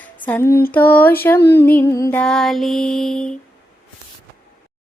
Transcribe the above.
సంతోషం నిండాలి.